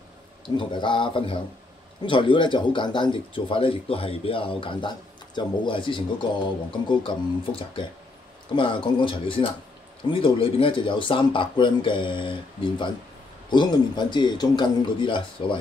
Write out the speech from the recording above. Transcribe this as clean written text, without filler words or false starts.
咁同大家分享。咁材料咧就好簡單，亦做法咧亦都係比較簡單，就冇之前嗰個黃金糕咁複雜嘅。咁啊，講講材料先啦。咁呢度裏邊咧就有300 gram 嘅麵粉，普通嘅麵粉即係中筋嗰啲啦，所謂。